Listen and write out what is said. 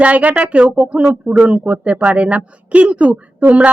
জায়গাটা কেউ কখনো পূরণ করতে পারে না। কিন্তু তোমরা।